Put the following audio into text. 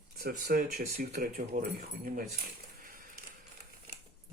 Це все часів Третього рейху, німецькі.